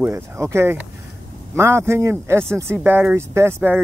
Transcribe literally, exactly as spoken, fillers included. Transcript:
With, okay? My opinion, S M C batteries, best batteries.